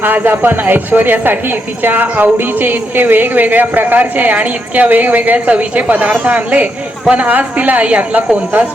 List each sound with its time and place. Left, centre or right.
0.0 s a woman's voice: right